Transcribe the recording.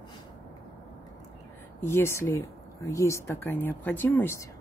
Если есть такая необходимость,